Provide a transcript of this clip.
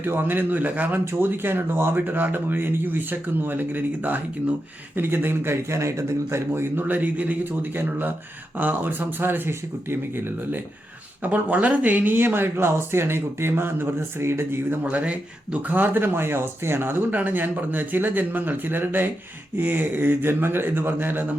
അങ്ങനെയൊന്നുമില്ല. കാരണം ചോദിക്കാനുണ്ട് വാവിട്ടൊരാളുടെ മുന്നിൽ എനിക്ക് വിശക്കുന്നു, അല്ലെങ്കിൽ എനിക്ക് ദാഹിക്കുന്നു, എനിക്കെന്തെങ്കിലും കഴിക്കാനായിട്ട് എന്തെങ്കിലും തരുമോ എന്നുള്ള രീതിയിലേക്ക് ചോദിക്കാനുള്ള ഒരു സംസാരശേഷി കുട്ടിയമ്മയ്ക്കില്ലല്ലോ അല്ലേ? അപ്പോൾ വളരെ ദയനീയമായിട്ടുള്ള അവസ്ഥയാണ് ഈ കുട്ടിയമ്മ എന്ന് പറഞ്ഞ സ്ത്രീയുടെ ജീവിതം. വളരെ ദുഃഖാർദ്രമായ അവസ്ഥയാണ്. അതുകൊണ്ടാണ് ഞാൻ പറഞ്ഞത്, ചില ജന്മങ്ങൾ, ചിലരുടെ ഈ ജന്മങ്ങൾ എന്ന് പറഞ്ഞാൽ.